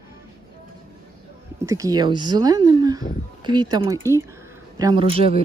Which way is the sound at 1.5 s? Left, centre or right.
Centre.